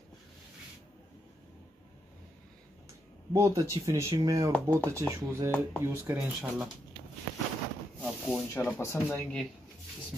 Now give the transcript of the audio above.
बहुत अच्छी फिनिशिंग में और बहुत अच्छे शूज़ है, यूज़ करें इंशाल्लाह आपको इंशाल्लाह पसंद आएंगे। इसमें।